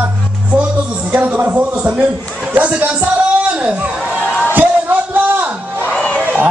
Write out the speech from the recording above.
Fotos, los que quieran tomar fotos también. ¿Ya se cansaron? ¿Quieren otra?